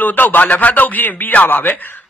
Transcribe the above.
လိုတုပ်ပါလက်ဖက်တုပ်ဖြစ်ရင်ပြီးတာပါပဲ။